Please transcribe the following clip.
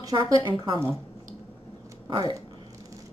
Chocolate and caramel. All right.